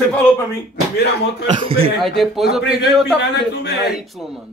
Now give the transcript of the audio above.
Você falou pra mim, primeira moto foi YBR. Aí depois eu peguei outra na YBR. Y, mano.